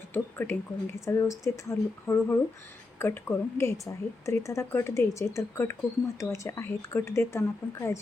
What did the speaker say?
तो कटिंग करून घ्यायचा. व्यवस्थित हळूहळू कट करून घ्यायचा आहे. तर इथं आता कट द्यायचे, तर कट खूप महत्त्वाचे आहेत. कट देताना पण काळजी.